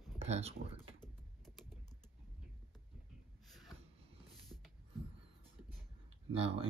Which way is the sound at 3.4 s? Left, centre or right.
Centre.